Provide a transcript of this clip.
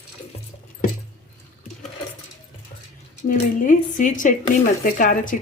ನೀವಿಲ್ಲಿ ಸಿಹಿ ಚಟ್ನಿ ಮತ್ತು ಖಾರ ಚಟ್ನಿ.